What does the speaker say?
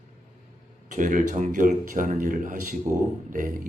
죄를 정결케 하는 일을 하시고, 네,